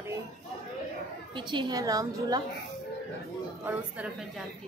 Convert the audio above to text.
पीछे है राम झूला और उस तरफ है जानकी।